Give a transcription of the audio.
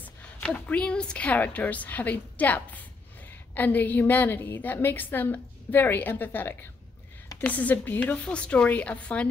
But Greene's characters have a depth and a humanity that makes them very empathetic. This is a beautiful story of finding